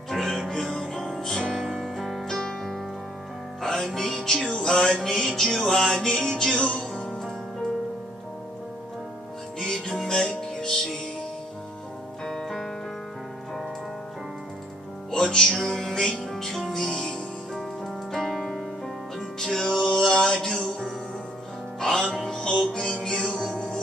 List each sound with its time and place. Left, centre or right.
0.1 s music: centre
2.2 s music: centre
9.6 s music: centre
12.3 s music: centre
15.0 s music: centre
18.1 s keyboard: centre
19.1 s music: centre
21.7 s music: centre